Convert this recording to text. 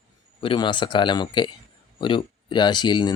ഒരു മാസക്കാലമൊക്കെ ഒരു രാശിയിൽ നിന്ന്.